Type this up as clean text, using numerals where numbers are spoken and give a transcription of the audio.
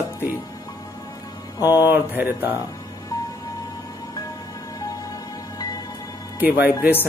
शक्ति और धैर्यता के वाइब्रेशन।